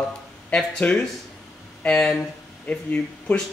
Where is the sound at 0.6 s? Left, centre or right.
Centre.